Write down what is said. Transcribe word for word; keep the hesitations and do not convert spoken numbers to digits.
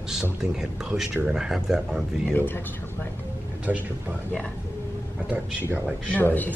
Something had pushed her, and I have that on video. It touched her butt. It touched her butt? Yeah. I thought she got like shoved. No, she